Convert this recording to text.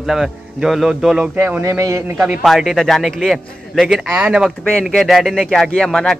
मतलब जो लोग दो लोग थे उन्हें में इनका भी पार्टी था जाने के लिए, लेकिन ऐन वक्त पे इनके डैडी ने क्या किया, मना।